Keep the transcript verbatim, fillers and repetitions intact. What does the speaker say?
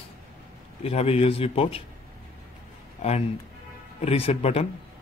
It have a U S B port and reset button.